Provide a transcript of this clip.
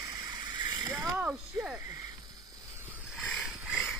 Yeah, oh shit!